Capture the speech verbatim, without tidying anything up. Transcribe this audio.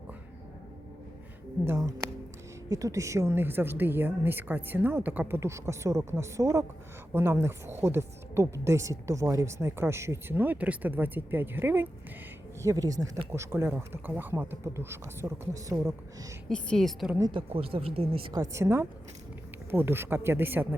Да. І тут ще у них завжди є низька ціна, отака подушка сорок на сорок. Вона в них входить в топ десять товарів з найкращою ціною триста двадцять п'ять гривень. Є в різних також кольорах така лахмата подушка сорок на сорок. І з цієї сторони також завжди низька ціна. Подушка п'ятдесят на